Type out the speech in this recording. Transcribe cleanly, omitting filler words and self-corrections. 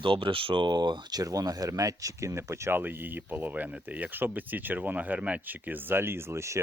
Добре, що червоногерметчики не почали її половинити. Якщо б ці червоногерметчики залізли ще